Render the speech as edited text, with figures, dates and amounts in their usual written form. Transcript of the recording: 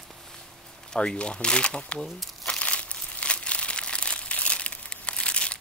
Are you a hungry fuck, Lily?